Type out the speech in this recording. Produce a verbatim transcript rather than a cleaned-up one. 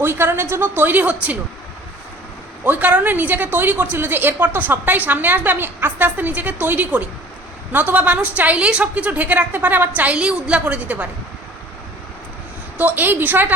ওই কারণের জন্য তৈরি হচ্ছিল, ওই কারণে নিজেকে তৈরি করছিল যে এরপর তো সবটাই সামনে আসবে, আমি আস্তে আস্তে নিজেকে তৈরি করি। নতবা মানুষ চাইলেই সব কিছু ঢেকে রাখতে পারে, আবার চাইলেই উদলা করে দিতে পারে। তো এই বিষয়টা।